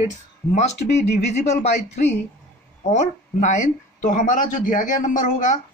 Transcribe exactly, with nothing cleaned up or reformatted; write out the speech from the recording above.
Must be divisible by three और nine. तो हमारा जो दिया गया नंबर होगा।